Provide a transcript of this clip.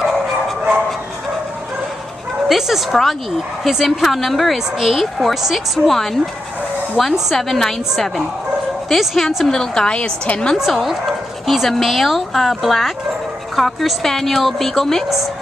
This is Froggy. His impound number is A4611797. This handsome little guy is 10 months old. He's a male black Cocker Spaniel Beagle mix.